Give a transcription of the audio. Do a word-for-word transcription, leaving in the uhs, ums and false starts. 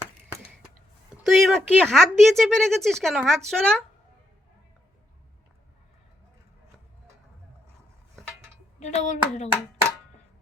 তুই এবার কি হাত দিয়ে চেপে রেখেছিস কেন? হাত সরা। যেটা বলবো সেটা বলবো।